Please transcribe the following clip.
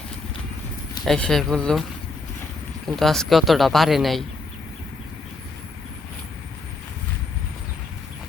এসে বললো, কিন্তু আজকে অতটা বাড়ে নাই।